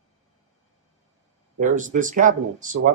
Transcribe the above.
There's this cabinet. So why